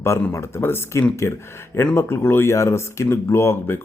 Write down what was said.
Burn ಮಾಡುತ್ತೆ. ಮತ್ತು skin care, ಹೆಣ್ಮಕ್ಳುಗಳು ಯಾರ ಸ್ಕಿನ್ ಗ್ಲೋ ಆಗಬೇಕು.